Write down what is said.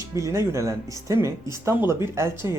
İşbirliğine yönelen istemi İstanbul'a bir elçi.